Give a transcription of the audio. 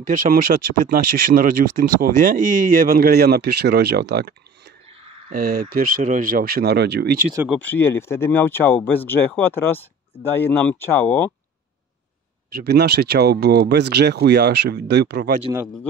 Pierwsza Mojżesza 3,15 się narodził w tym słowie i Ewangelia Jana pierwszy rozdział, tak? Pierwszy rozdział się narodził. I ci, co go przyjęli, wtedy miał ciało bez grzechu, a teraz daje nam ciało, żeby nasze ciało było bez grzechu i aż doprowadzi nas do